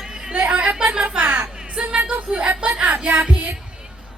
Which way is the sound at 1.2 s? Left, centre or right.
Right.